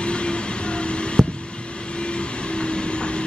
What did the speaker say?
(no speech)